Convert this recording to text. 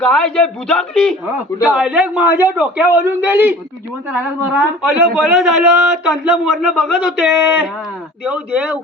गाय जे बुजागली, डायरेक्ट माझ्या डोक्यावरून गेली. तू जिवंत राहिलास बरा. अरे बरं झालं, तंतलं वरनं बघत होते. हा. देव देव.